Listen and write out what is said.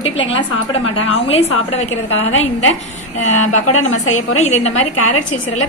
குட்டி பிள்ளைங்களாம் சாப்பிட மாட்டாங்க, அவங்களையும் சாப்பிட வைக்கிறதுக்காக தான் இந்த பக்கோடா நம்ம செய்ய போறோம். இது இந்த மாதிரி கேரட் சீச்சரில்.